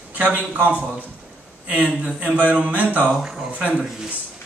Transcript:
Cabin comfort and environmental friendliness.